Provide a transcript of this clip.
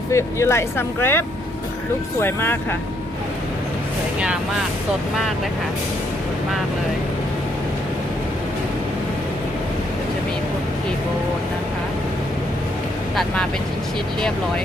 You like some grape? ลูกสวยมากค่ะ สวยงามมาก สดมากเลยค่ะ สดมากเลยก็จะมีพวกทีโบนนะคะ ตัดมาเป็นชิ้นๆเรียบร้อย